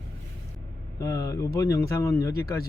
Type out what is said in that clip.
이번 영상은 여기까지.